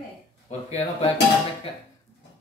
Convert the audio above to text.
¿Por qué no puede comer mezcal?